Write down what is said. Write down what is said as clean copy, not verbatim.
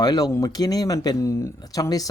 อยลงเมื่อกี้นี้มันเป็นช่องที่